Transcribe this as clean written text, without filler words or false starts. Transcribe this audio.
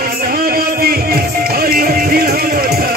ଧରି।